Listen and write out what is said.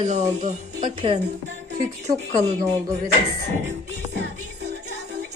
Oldu. Bakın, kökü çok kalın oldu biraz.